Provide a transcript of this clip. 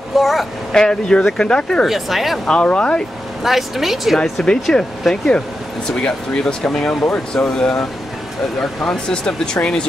Laura. And you're the conductor. Yes, I am. All right. Nice to meet you. Nice to meet you. Thank you. And so we got three of us coming on board. So our consist of the train, as